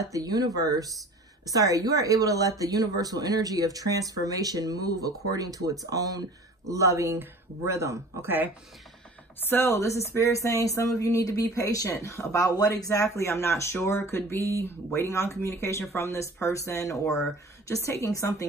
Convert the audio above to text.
The universe, sorry, you are able to let the universal energy of transformation move according to its own loving rhythm, okay? So this is Spirit saying some of you need to be patient about what exactly, I'm not sure. Could be waiting on communication from this person or just taking something.